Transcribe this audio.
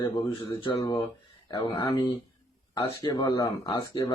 ভবিষ্যতে চলবো। এবং আমি আজকে বললাম, আজকে।